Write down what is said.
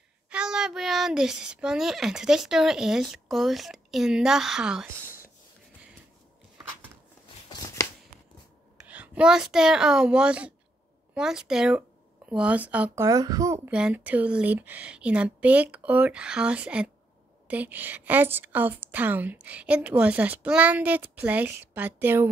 Hello everyone, this is Bonnie and today's story is Ghost in the House. Once there was a girl who went to live in a big old house at the edge of town. It was a splendid place, but there